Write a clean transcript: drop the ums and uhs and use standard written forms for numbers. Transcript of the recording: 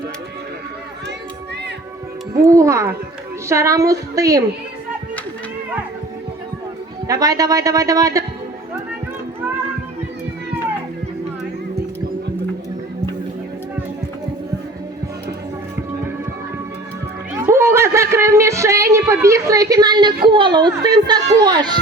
Буга, Шарам Устим. Давай, давай, давай, давай. Буга закрив мішені, побіг своє фінальне коло. Устим також.